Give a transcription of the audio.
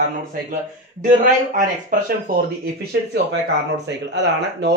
Carnot cycle. Derive an expression for the efficiency of a Carnot cycle. അതാണ്.